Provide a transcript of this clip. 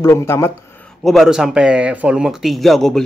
Belum tamat. Gue baru sampai volume ketiga gue beli.